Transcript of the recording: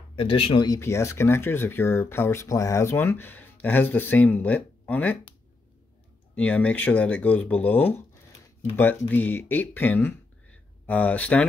Additional EPS connectors, if your power supply has one, it has the same lip on it. You gotta make sure that it goes below. But the 8-pin standard